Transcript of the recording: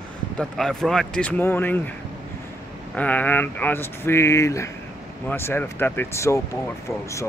That I fried this morning, and I just feel myself that it's so powerful. So.